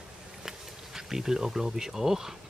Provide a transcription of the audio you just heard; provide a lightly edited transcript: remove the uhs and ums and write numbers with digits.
Spiegelohr glaube ich auch.